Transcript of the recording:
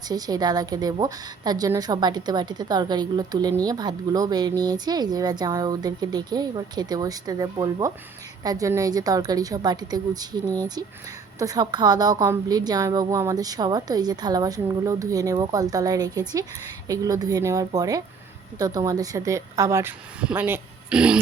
সেই দাদাকে দেবো। তার জন্য সব বাটিতে বাটিতে তরকারিগুলো তুলে নিয়ে ভাতগুলোও বেড়ে নিয়েছি। এই যে এবার জামাইবাবুদেরকে ডেকে এবার খেতে বসতে বলবো। তার জন্য এই যে তরকারি সব বাটিতে গুছিয়ে নিয়েছি। তো সব খাওয়া দাওয়া কমপ্লিট জামাইবাবু আমাদের সবার। তো এই যে থালা বাসনগুলোও ধুয়ে নেবো, কলতলায় রেখেছি। এগুলো ধুয়ে নেওয়ার পরে তো তোমাদের সাথে আবার মানে।